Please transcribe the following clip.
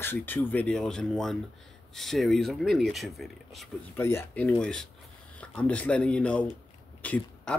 Actually, two videos in one series of miniature videos. But yeah, anyways, I'm just letting you know, keep.